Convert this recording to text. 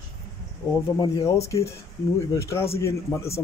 Und wenn man hier rausgeht, nur über die Straße gehen, man ist am